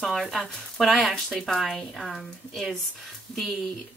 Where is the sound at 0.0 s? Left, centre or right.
Centre.